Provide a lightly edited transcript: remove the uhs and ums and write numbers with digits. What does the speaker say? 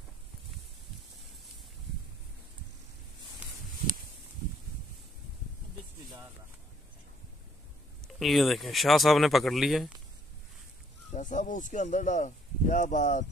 ये देखें, शाह साहब ने पकड़ ली है। शाह साहब उसके अंदर डाल, क्या बात।